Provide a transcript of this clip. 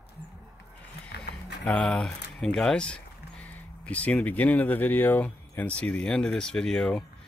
And guys, if you've seen the beginning of the video and see the end of this video,